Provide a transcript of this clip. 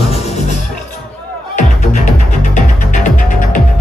(no speech)